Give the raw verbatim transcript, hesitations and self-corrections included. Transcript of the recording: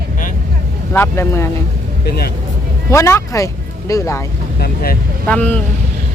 ฮะ รับเลยเมื่อนี่ เป็นหยัง หัวนักเฮ้ยดื้อหลาย ตำใช่ ตำ